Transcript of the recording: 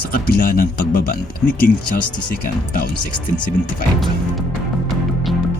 Sa kabila ng pagbaband ni King Charles II taon 1675.